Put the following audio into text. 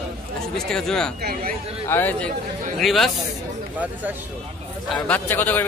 120 টাকা জোড়া। আর এই যে গ্রিবাস, আর বাচ্চা কত করে?